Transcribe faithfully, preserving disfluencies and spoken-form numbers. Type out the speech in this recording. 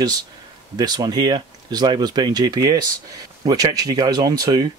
This one here is labelled as being G P S, which actually goes on to